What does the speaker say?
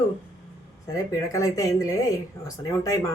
సరే పీడకలు అయితే అయిందిలే, వస్తూనే ఉంటాయి. మా.